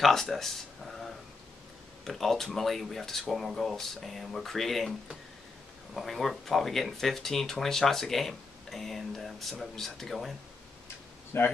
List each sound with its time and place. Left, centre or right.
0.0 s a sound: centre
2.0 s speech: centre
5.9 s speech: centre
11.3 s speech: left